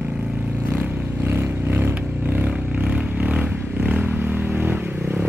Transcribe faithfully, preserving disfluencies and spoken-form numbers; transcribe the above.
(no speech)